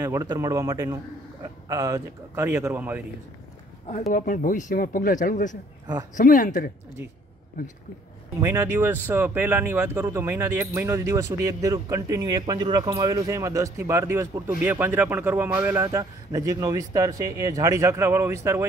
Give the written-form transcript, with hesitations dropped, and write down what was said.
વળતર મળવા માટેનું કાર્ય કરવામાં આવી રહ્યું છે. આ પણ ભવિષ્યમાં પગલાં ચાલુ રહેશે? હા, સમયાંતરે. જી. મહિના દિવસ પહેલાંની વાત કરું તો મહિનાથી એક મહિનો દિવસ સુધી એક કન્ટિન્યુ એક પાંજરું રાખવામાં આવેલું છે. એમાં 10થી 12 દિવસ પૂરતું બે પાંજરા પણ કરવામાં આવેલા હતા. નજીકનો વિસ્તાર છે એ ઝાડી ઝાખરાવાળો વિસ્તાર હોય.